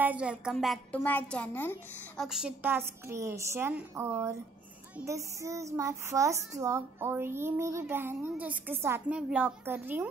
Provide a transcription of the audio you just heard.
Guys, welcome back to my channel Akshita's Creation. और this is my first vlog और ये मेरी बहन है जिसके साथ मैं व्लॉग कर रही हूँ।